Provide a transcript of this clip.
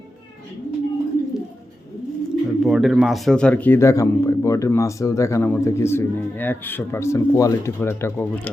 বডির মাসেলস আর কি দেখামু ভাই, বডির মাসেল দেখানোর মতো কিছুই নেই। 100% কোয়ালিটিফুল একটা কবুতর।